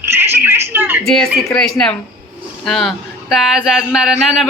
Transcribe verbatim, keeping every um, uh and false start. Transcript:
જય શ્રી કૃષ્ણ. હા, તો આજ આજ મારા નાના.